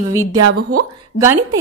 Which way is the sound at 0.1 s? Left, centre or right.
Centre.